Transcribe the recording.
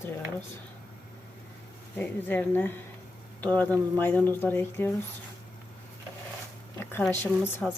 Ve üzerine doğradığımız maydanozları ekliyoruz. Karışımımız hazır.